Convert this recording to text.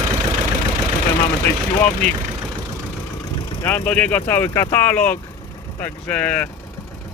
Tutaj mamy ten siłownik. Ja mam do niego cały katalog, także.